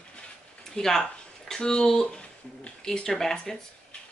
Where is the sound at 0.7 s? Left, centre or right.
Centre.